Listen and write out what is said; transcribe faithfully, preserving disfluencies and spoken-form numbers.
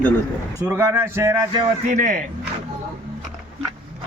सुरगाणा शहराच्या वतीने.